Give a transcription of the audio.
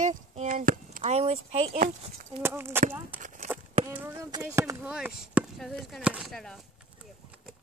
And I'm with Peyton, and we're over here, and we're gonna play some horse. So who's gonna start off? You.